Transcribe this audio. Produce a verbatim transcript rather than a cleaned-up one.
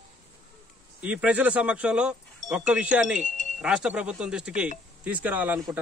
ఈ ప్రజల సమక్షంలో ఒక్క విషయాన్ని రాష్ట్ర ప్రభుత్వం దృష్టికి తీసుకురావాలనుకుంటున్నాను.